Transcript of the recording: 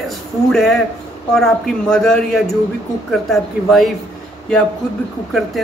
Food है और आपकी मदर या जो भी कुक करता है, आपकी वाइफ या आप खुद भी कुक करते हैं।